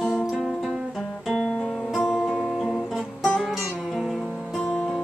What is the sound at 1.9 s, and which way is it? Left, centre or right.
Music, centre.